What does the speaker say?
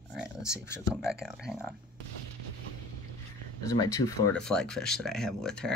All right, let's see if she'll come back out. Hang on. Those are my two Florida flagfish that I have with her.